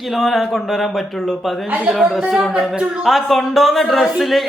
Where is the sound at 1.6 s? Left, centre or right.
Centre.